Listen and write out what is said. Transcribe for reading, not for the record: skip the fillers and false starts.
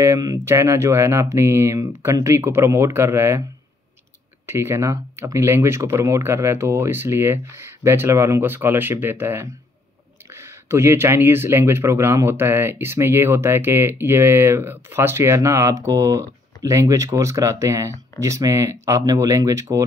China जो है ना अपनी कंट्री को प्रमोट कर रहा है, ठीक है ना, अपनी लैंग्वेज को प्रमोट कर रहा है, तो इसलिए बैचलर वालों को स्कॉलरशिप देता है। तो ये Chinese language programme होता है। इसमें ये होता है कि ये फर्स्ट ईयर ना आपको लैंग्वेज कोर्स कराते हैं, जिसमें आपने वो लैंग्वेज कोर्स।